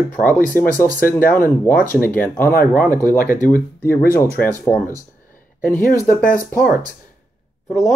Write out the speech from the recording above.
Probably see myself sitting down and watching again, unironically, like I do with the original Transformers. And here's the best part. For the